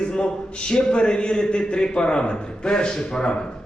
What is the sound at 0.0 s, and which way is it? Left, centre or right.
A man's voice, left.